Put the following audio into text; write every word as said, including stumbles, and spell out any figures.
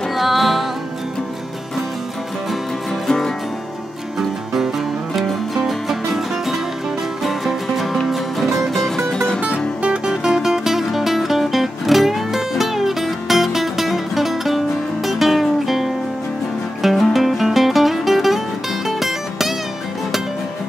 Long.